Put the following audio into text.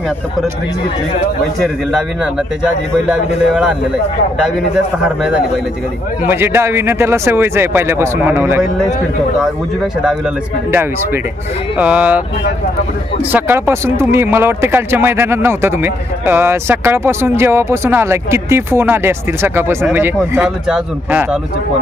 मी आता परत रिक्स घेतली, बैल शर्यतीला डावीने आणला. त्याच्या आधी बैल डावीने लय वेळा आणलेला आहे. डावीने जास्त हार नाही झाली बैलाची कधी. म्हणजे डावीनं त्याला सवयच आहे पहिल्यापासून म्हणावं लागेल. बैल लय स्पीड करतो, उजवीपेक्षा डावीला लय स्पीड. डावी स्पीड आहे. सकाळपासून तुम्ही, मला वाटतं कालच्या मैदानात नव्हता तुम्ही, सकाळपासून जेव्हापासून आला किती फोन आले असतील सकाळपासून? म्हणजे फोन चालूच आहे अजून, फोन चालूच आहे फोन.